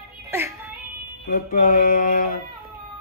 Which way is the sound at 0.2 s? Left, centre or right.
Centre.